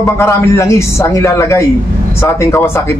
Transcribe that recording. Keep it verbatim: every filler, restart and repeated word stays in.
Bang karaming langis ang ilalagay sa ating Kawasaki?